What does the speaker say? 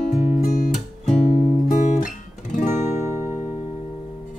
(no speech)